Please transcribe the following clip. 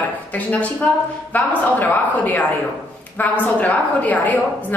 Takže například vamos al trabajo diario. Vamos al trabajo diario.